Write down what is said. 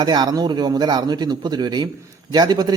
600 രൂപ മുതൽ 630 രൂപ വരെയും, ജാതിപത്രി.